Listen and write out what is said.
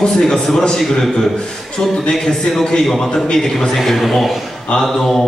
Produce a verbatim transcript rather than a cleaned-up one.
個性が素晴らしいグループ。ちょっとね、結成の経緯は全く見えてきませんけれども、あの。